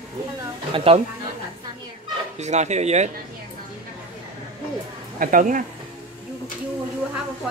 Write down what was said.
Anh Tấn. He's not here yet. Anh Tấn á. You have a.